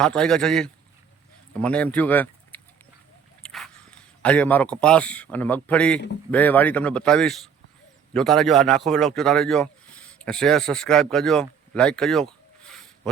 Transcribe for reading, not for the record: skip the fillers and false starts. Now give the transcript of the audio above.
7 વાગ્યા છે હજી. મને એમ થયું કે આજે મારો કપાસ અને મગફળી બે વાડી તમને બતાવીશ. જોતા રહેજો, આ નાખો વ્લોગ જોતા રહેજો. શેર, સબસ્ક્રાઈબ કરજો, લાઈક કરજો.